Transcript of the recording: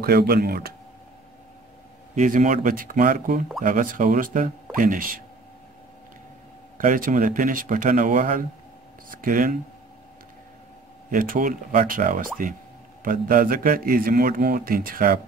که یو بل mode، Easy mode به tick mark کو، د هغه څخه وروسته finish. کله چې مو د finish بټنه ووهل، screen یې ټول غټ راوستی، په دا ځکه easy mode مو ورته انتخاب.